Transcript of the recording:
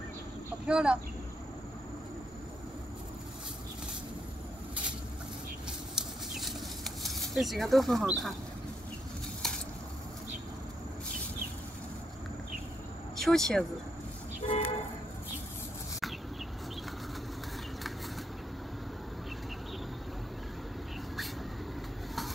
好漂亮！这几个都很好看。秋茄子。